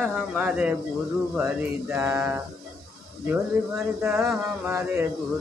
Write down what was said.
हमारे गुरु भरिदा, झोली भरिदा हमारे गुरु।